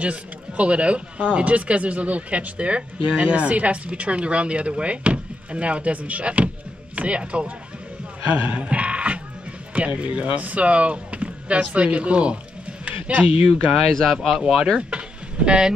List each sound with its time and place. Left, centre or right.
0.0 s speech: right
8.3 s music: right
9.8 s speech: right
12.8 s a sound: right
13.8 s speech: centre
14.5 s speech: right